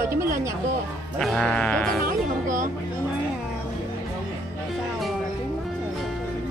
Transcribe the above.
Chú mới lên nhà cô. À. Chú có nói gì không cô? Chú nói sao chú mất rồi.